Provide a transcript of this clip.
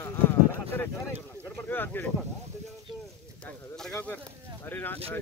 अरे.